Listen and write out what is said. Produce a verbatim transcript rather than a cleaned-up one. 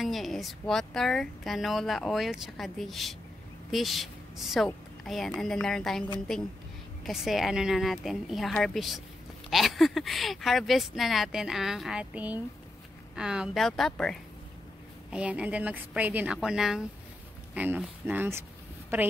Niya is water, canola oil, tsaka dish, dish soap. Ayan, and then meron tayong gunting. Kasi ano na natin, i-harvest harvest na natin ang ating um, bell pepper. Ayan, and then mag-spray din ako ng ano, ng spray.